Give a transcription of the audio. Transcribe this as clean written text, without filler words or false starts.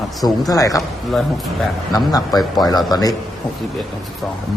สูงเท่าไหร่ครับ 168 น้ำหนักปล่อยๆ เราตอนนี้ 61 62